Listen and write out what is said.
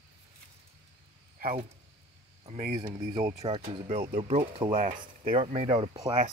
How amazing these old tractors are built. They're built to last. They aren't made out of plastic.